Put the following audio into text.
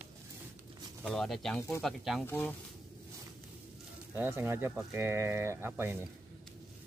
Kalau ada cangkul pakai cangkul. Saya sengaja pakai apa ini?